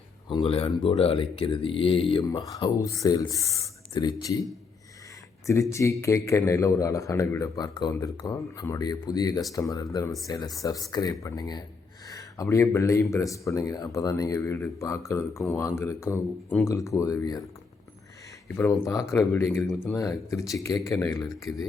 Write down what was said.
உங்களை அன்போடு அழைக்கிறது AM house sales Trichy. Trichy KK நகரில் ஒரு அழகான வீடை பார்க்க வந்திருக்கோம். நம்முடைய புதிய கஸ்டமர் இருந்தால் நம்ம சேனலை சப்ஸ்கிரைப் பண்ணுங்கள், அப்படியே பெல்லையும் ப்ரெஸ் பண்ணுங்கள். அப்போ தான் நீங்கள் வீடு பார்க்குறதுக்கும் வாங்குறதுக்கும் உங்களுக்கு உதவியாக இருக்கும். இப்போ நம்ம பார்க்குற வீடு எங்கே இருக்குன்னு பார்த்தீங்கன்னா, திருச்சி கேகே நகரில் இருக்குது.